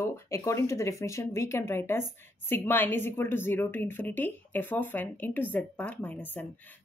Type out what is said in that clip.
According to the definition, we can write as sigma n is equal to 0 to infinity f of n into z power minus n.